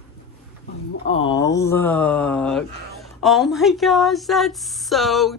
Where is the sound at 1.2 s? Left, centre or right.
Centre.